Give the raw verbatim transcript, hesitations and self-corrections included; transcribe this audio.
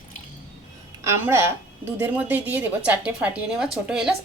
আমরা দুধের মধ্যে দিয়ে দেবো চারটে ফাটিয়ে নেওয়া ছোটো এলাচ।